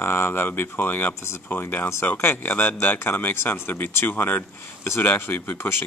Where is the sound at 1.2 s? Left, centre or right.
Left.